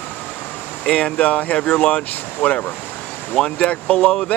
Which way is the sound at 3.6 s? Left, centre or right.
Left.